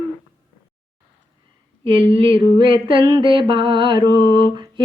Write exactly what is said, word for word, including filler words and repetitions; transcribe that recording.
ಎಲ್ಲಿರುವೆ ತಂದೆ ಬಾರೋ.